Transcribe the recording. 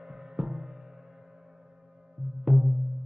(no speech)